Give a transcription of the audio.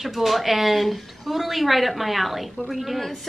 And totally right up my alley. What were you doing?